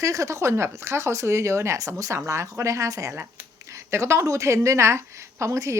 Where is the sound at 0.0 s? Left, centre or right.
Right.